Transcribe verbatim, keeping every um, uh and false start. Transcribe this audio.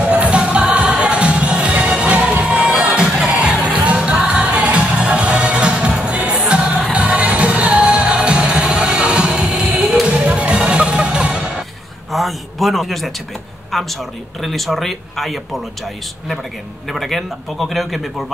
Ay, bueno, años de H P. I'm sorry, really sorry, I apologize. Never again, never again. Tampoco creo que me volváis.